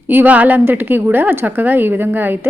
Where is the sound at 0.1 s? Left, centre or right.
Right.